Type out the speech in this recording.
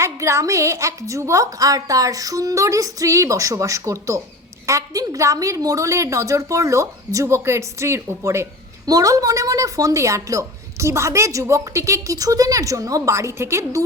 এক গ্রামে এক যুবক আর তার সুন্দরী স্ত্রী বসবাস করত। একদিন গ্রামের মোড়লের নজর পড়ল যুবকের স্ত্রীর উপরে। মোড়ল মনে মনে ফন্দি আঁটল কিভাবে যুবকটিকে কিছুদিনের জন্য বাড়ি থেকে।